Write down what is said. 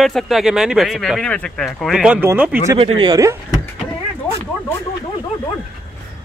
बैठ सकता है आगे, मैं नहीं बैठ सकता। मैं भी नहीं बैठ सकता है। तो कौन दोनों पीछे बैठेंगे? अरे। Don't don't don't don't don't don't.